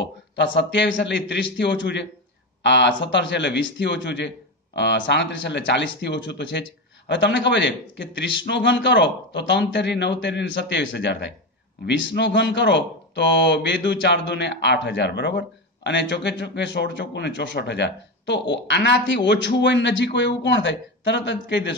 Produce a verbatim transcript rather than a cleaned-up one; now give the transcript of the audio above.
તો આ સત્યાવીસ એટલે ત્રીસથી ઓછું છે, આ સત્તર છે એટલે વીસથી ઓછું છે, સાડત્રીસ એટલે ચાલીસથી ઓછું તો છે જ. હવે તમને ખબર છે કે ત્રીસનો ઘન કરો તો ત્રણ તેરી નવ તેરી સત્યાવીસ હજાર થાય, વીસનો ઘન કરો તો બે દુ ચાર દુ ને આઠ હજાર, બરાબર? અને ચોકે ચોકે સોળ ચોકું ને ચોસઠ હજાર. તો આનાથી ઓછું હોય નજીક હોય એવું કોણ થાય? તરત જ કહી દેશો.